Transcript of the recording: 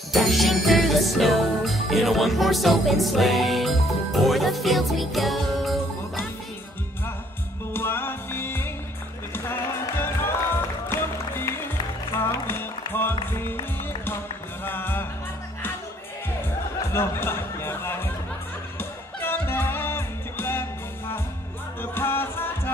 Dashing through the snow in a one-horse open sleigh. O'er the fields we go. เมื่อวานนี้ตั้งแต่เจอน้องคนดีสาวเมืองพรศรีธรรมราช ลมพัดอย่างแรง แก้มแดงจึงแรงของข้าแต่ภาษาใจ